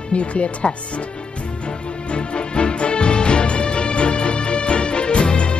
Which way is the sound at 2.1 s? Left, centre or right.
Left.